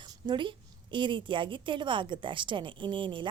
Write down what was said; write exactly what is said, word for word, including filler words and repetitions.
ನೋಡಿ, ಈ ರೀತಿಯಾಗಿ ತೆಳುವಾಗುತ್ತೆ ಅಷ್ಟೇ, ಇನ್ನೇನಿಲ್ಲ.